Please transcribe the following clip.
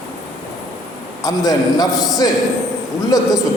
அந்த நஃப்ஸை உள்ளத்தை.